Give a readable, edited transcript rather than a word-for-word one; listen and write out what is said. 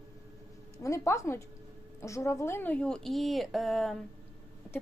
Вони пахнуть журавлиною і.